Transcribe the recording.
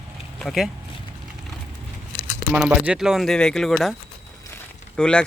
Okay, మన బడ్జెట్లో ఉంది వెహికల్ కూడా. 2 ల్యాక్స్.